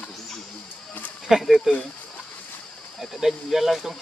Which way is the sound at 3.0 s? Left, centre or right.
Centre.